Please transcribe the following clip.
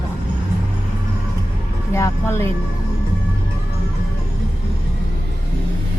อยากมาเล่น